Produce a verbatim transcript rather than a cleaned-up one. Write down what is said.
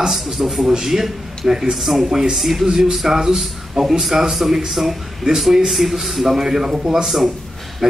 Clássicos da ufologia, né, aqueles que são conhecidos, e os casos, alguns casos também que são desconhecidos da maioria da população. Né.